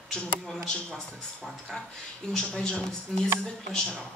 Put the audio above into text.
Czy mówimy o naszych własnych składkach. I muszę powiedzieć, że on jest niezwykle szeroki.